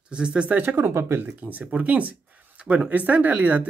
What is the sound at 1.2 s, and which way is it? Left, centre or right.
Speech, right.